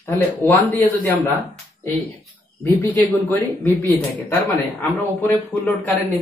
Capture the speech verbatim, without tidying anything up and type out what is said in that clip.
তাহলে ওয়ান দিয়ে যদি আমরা এই ভিপি কে গুণ করি, ভিপি থাকে। তার মানে আমরা উপরে full load current.